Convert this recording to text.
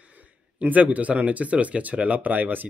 In seguito sarà necessario schiacciare la privacy.